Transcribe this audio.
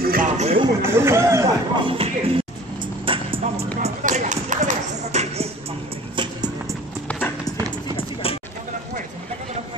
Vamos, de una, de una. Vamos, vamos, sigue. Vamos, vamos, siga, siga, siga. Siga, siga, siga.